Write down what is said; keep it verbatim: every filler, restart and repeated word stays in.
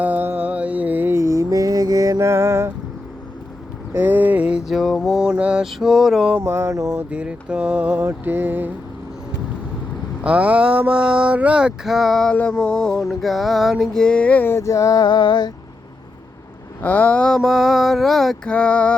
এই মেঘনা, এই যমুনা সুরমা নদীর তটে আমার রাখাল মন গান গেয়ে যায়, আমার রাখাল।